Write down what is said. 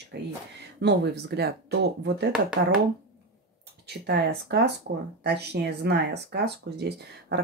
И новый взгляд, то вот это Таро, читая сказку, точнее, зная сказку, здесь.